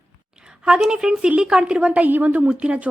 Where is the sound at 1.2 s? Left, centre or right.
Right.